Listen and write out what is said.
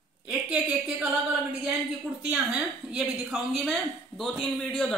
एक एक एक एक अलग अलग डिजाइन की कुर्तियां हैं, ये भी दिखाऊंगी मैं। 2-3 वीडियो।